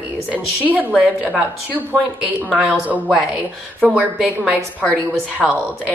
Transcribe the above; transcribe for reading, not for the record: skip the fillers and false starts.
And she had lived about 2.8 miles away from where Big Mike's party was held.